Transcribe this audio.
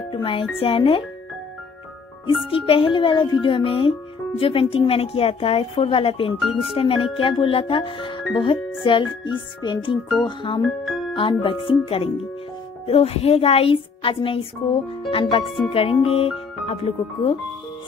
To my channel. इसकी पहले वाला वीडियो में जो पेंटिंग मैंने किया था, 4 वाला पेंटिंग, उस टाइम मैंने क्या बोला था, बहुत जल्द इस पेंटिंग को हम अनबॉक्सिंग करेंगे। तो हे गाइस, आज मैं इसको अनबॉक्सिंग करेंगे, आप लोगों को।